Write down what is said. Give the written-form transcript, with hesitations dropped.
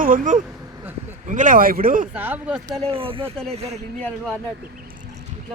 వంగు, వంగలేవా ఇప్పుడు? సాపుకు వస్తలేవు, వంగొస్తలేవు, జర నిన్ను నువ్వు అన్నట్టు. ఇట్లా.